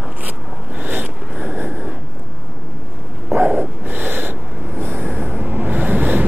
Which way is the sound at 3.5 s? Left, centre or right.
Right.